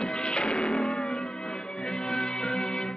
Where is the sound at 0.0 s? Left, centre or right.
Centre.